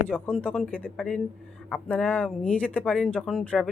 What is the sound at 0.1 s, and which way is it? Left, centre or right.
Speech, centre.